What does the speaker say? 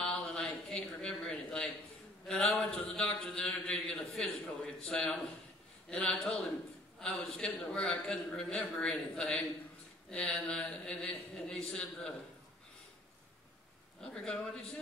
And I can't remember anything. And I went to the doctor the other day to get a physical exam, and I told him I was getting to where I couldn't remember anything. And he said, I forgot what he said.